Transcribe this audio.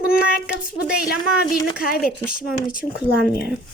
Bunun ayakkabısı bu değil ama birini kaybetmişim. Onun için kullanmıyorum.